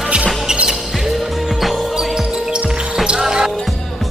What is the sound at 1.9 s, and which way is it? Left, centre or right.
Basketball bounce, centre.